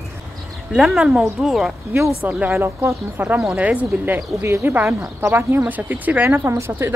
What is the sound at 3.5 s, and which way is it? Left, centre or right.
Speech, centre.